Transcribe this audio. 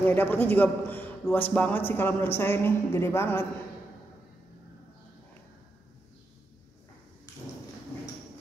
Dapurnya juga luas banget sih kalau menurut saya nih, gede banget.